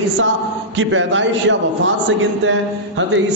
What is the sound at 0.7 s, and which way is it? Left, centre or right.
Speech, right.